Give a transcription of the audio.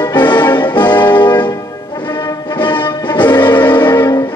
(no speech)